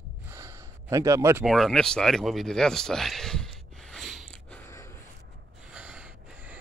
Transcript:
Ain't got much more on this side. It will be to the other side.